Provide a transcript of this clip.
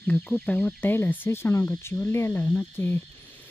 Nkawd kuj pais ua teb lawm xwb, xyoo no nkawd tsis ua liaj lawm no ces.